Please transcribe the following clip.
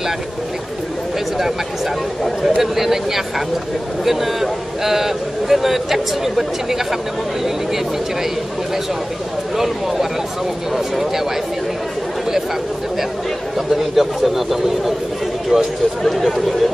La République, président Macky Sall, gën leen a ñaaxaat, gën a teg suñu bët ci li nga xam ne moom la ñu liggéey fii ci région bi. Loolu moo waral suñu ñëw, suñu teewaay fii, tous les femmes de Pen. Ndax da ngeen jàpp seen naataango yi nekk ci diwaanu Thiès dañu deful liggéey?